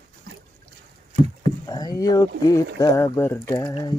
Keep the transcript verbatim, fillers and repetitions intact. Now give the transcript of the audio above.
Ayo kita berdaya.